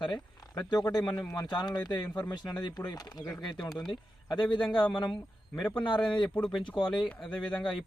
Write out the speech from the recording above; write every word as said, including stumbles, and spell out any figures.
సరే ప్రతి ఒక్కటి మనం మన ఛానల్ అయితే ఇన్ఫర్మేషన్ అనేది ఇప్పుడు ఇక్కడికైతే ఉంటుంది. అదేవిధంగా మనం మిరపనార అనేది ఎప్పుడు పెంచుకోవాలి, అదేవిధంగా.